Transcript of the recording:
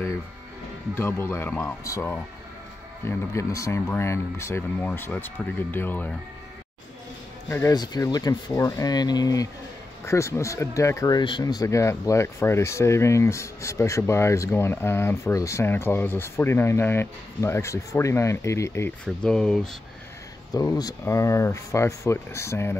Save double that amount. So if you end up getting the same brand, you'll be saving more. So that's a pretty good deal there. All right, guys, if you're looking for any Christmas decorations, they got Black Friday savings, special buys going on for the Santa Clauses. 49.9, no, actually 49.88 for those. Those are 5-foot Santa.